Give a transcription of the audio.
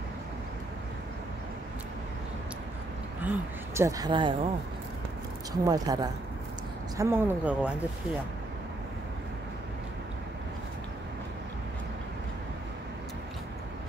아, 진짜 달아요. 정말 달아. 사 먹는 거하고 완전 틀려.